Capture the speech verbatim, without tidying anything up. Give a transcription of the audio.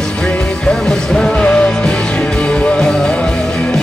Become as lost as you are.